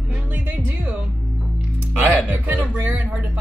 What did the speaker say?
Apparently they do. I had no clue. They're kind of rare and hard to find.